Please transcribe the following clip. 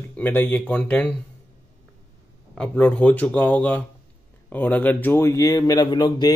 मेरा ये content upload हो चुका होगा। और अगर जो ये मेरा व्लॉग देख।